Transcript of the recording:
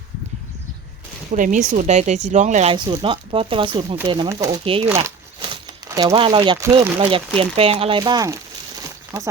ผู้ใดมีสูตรใดเตยสิลองหลายๆสูตรเนาะเพราะแต่ว่าสูตรของเตยน่ะมันก็โอเคอยู่ล่ะ แต่ว่าเราอยากเพิ่มเราอยากเปลี่ยนแปลงอะไรบ้าง เรา